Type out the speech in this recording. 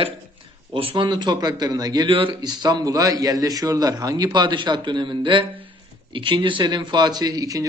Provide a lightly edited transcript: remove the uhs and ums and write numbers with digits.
Osmanlı topraklarına geliyor, İstanbul'a yerleşiyorlar. Hangi padişah döneminde? 2. Selim Fatih, 2.